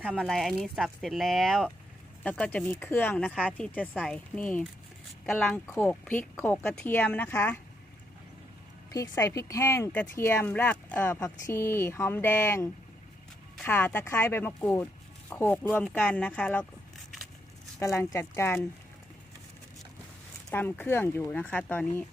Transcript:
ทำอะไรอันนี้สับเสร็จแล้ว แล้วก็จะมีเครื่องนะคะที่จะใส่นี่ กำลังโขลกพริกโขลกกระเทียมนะคะ พริกใส่พริกแห้งกระเทียมรากผักชีหอมแดง ข่าตะไคร้ใบมะกรูดโขลกรวมกันนะคะแล้ว กำลังจัดการ ตำเครื่องอยู่นะคะ ตอนนี้